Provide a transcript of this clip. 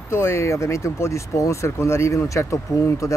E ovviamente un po' di sponsor quando arrivi in un certo punto.